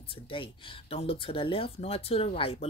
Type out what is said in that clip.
Today. Don't look to the left nor to the right, but